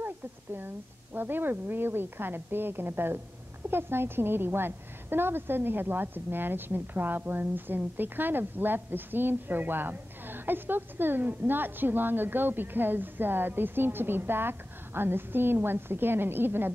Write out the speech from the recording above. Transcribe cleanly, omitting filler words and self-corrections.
Like the Spoons? Well, they were really kind of big in about, I guess, 1981. Then all of a sudden they had lots of management problems and they kind of left the scene for a while. I spoke to them not too long ago because they seem to be back on the scene once again, and even a